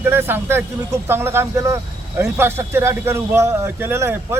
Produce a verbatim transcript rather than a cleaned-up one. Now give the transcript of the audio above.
इकडे सांगतायत की मी खूप चांगलं काम केलं, इन्फ्रास्ट्रक्चर या ठिकाणी उभं केलेलं आहे, पण.